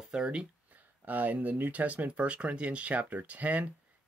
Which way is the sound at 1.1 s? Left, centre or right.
Right.